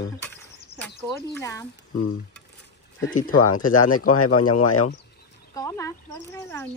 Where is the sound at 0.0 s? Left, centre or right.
Centre.